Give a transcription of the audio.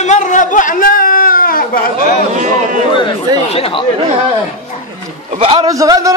من ربعنا بعرس غدر.